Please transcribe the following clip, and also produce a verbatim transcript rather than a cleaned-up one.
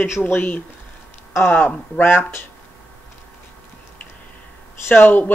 Individually um, wrapped. So.